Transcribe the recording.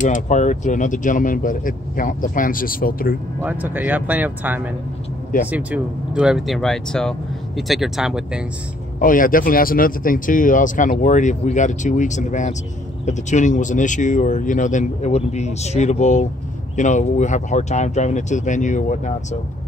Going to acquire it through another gentleman, but the plans just fell through. Well, it's okay. You have plenty of time, and you seem to do everything right. So you take your time with things. Oh yeah, definitely. That's another thing too. I was kind of worried if we got it 2 weeks in advance, if the tuning was an issue, or, you know, then it wouldn't be streetable. You know, we have a hard time driving it to the venue or whatnot. So.